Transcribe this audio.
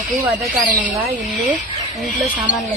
వరద కారణంగా ఇంట్లో సామాన్లు.